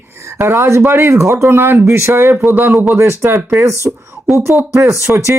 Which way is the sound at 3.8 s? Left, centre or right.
Centre.